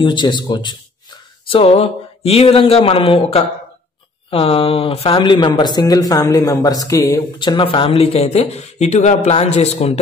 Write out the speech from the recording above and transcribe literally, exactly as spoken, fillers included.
Use చేసుకోవచ్చు. So ఈ విధంగా మనము ఒక family member, single family మెంబర్స్కి, చిన్న ఫ్యామిలీకి అయితే ఇటుగా ప్లాన్ చేసుకుంటే.